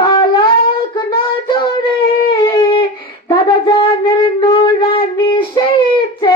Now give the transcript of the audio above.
পলক নজরে দাদা জানের নুরানি সেই।